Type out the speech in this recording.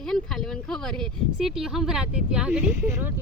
હે ને ખાલી મને ખબર હે, સીટીઓ સંભળાતી હતી આગળ. રોટલા.